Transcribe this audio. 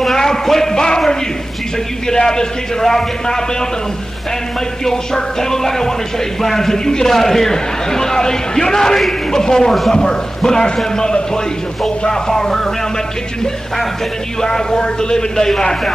I'll quit bothering you. She said, you get out of this kitchen or I'll get my belt and make your shirt tail like a wonder shade blind. I said, you get out of here. You're not eating before supper. But I said, Mother, please. And folks, I followed her around that kitchen. I'm telling you, I worried the living daylights out.